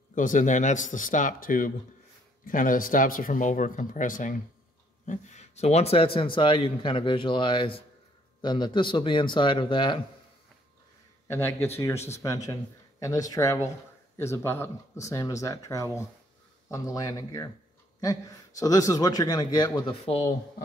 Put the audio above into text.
Goes in there, and that's the stop tube. Kind of stops it from over compressing. Okay. So once that's inside, you can kind of visualize then that this will be inside of that, and that gets you your suspension. And this travel is about the same as that travel on the landing gear. Okay, so this is what you're going to get with the full